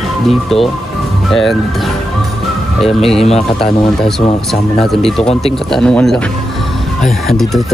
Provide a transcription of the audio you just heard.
Dito. And ayan, may mga katanungan tayo sa mga kasama natin dito. Konting katanungan lang. Ay, andito.